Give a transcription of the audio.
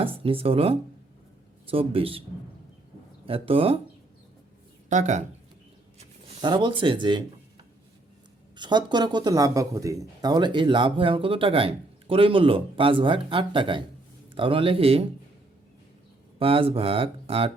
নিচে হলো 24 এত টাকা। তারা বলছে যে শতকরা কত লাভ বা ক্ষতি, তাহলে এই লাভ হয় আমার কত টাকায়? ক্রয় মূল্য 5 ভাগ 8 টাকায়। তাহলে আমরা লিখি 5 ভাগ 8।